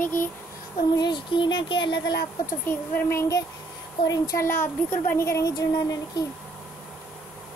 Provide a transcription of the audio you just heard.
की और मुझे यकीन है कि अल्लाह ताला आपको तौफीक फरमाएंगे और इंशाअल्लाह आप भी कुर्बानी करेंगे जिन्होंने की।